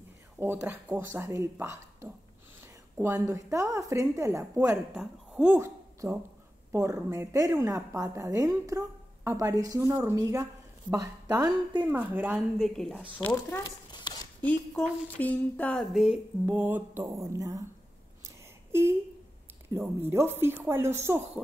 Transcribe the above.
otras cosas del pasto. Cuando estaba frente a la puerta, justo por meter una pata dentro, apareció una hormiga bastante más grande que las otras y con pinta de botona. Y lo miró fijo a los ojos.